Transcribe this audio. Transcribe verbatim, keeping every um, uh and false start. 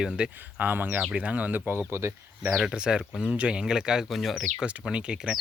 வந்து ஆமாங்க, அப்படி தாங்க வந்து போக போகுது. டேரக்டர் சார், கொஞ்சம் எங்களுக்காக கொஞ்சம் ரெக்வஸ்ட் பண்ணி கேட்குறேன்.